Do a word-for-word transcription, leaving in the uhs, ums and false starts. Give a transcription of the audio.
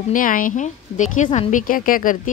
घूमने आए हैं। देखिए सानवी क्या क्या करती।